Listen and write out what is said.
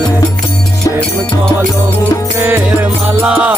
শ্যাম কলঙ্কের মালা।